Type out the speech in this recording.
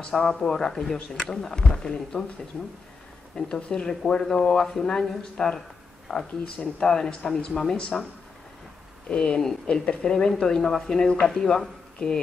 Pasaba por aquel entonces, ¿no? Entonces recuerdo hace un año estar aquí sentada en esta misma mesa en el tercer evento de innovación educativa que